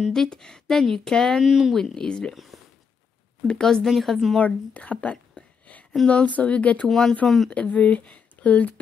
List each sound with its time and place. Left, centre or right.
0.1 s speech: centre
1.4 s speech: centre
1.8 s speech: centre
2.3 s a sound: centre
3.4 s speech: centre
4.4 s a sound: left
6.0 s speech: left
6.9 s speech: centre
7.5 s speech: left